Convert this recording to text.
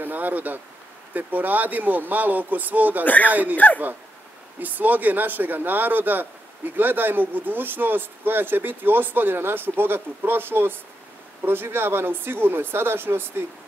Naroda, te poradimo malo oko svoga zajedništva i sloge našega naroda i gledajmo u budućnost koja će biti oslonjena na našu bogatu prošlost, proživljavana u sigurnoj sadašnjosti.